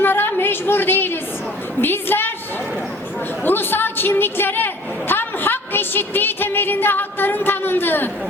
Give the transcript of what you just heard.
Mecbur değiliz. Bizler ulusal kimliklere tam hak eşitliği temelinde hakların tanındığı,